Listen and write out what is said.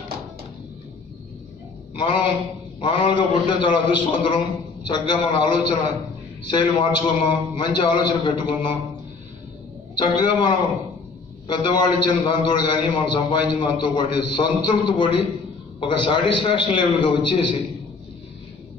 మనం మానవులుగా పుట్టిన చాలా అదృష్టవంతులం. చక్కగా మన ఆలోచన శైలి మార్చుకుందాం, మంచి ఆలోచన పెట్టుకుందాం. చక్కగా మనం పెద్దవాళ్ళు ఇచ్చిన దాంతో కానీ మనం సంపాదించిన దాంతో పాటు సంతృప్తి పడి ఒక సాటిస్ఫాక్షన్ లెవెల్గా వచ్చేసి.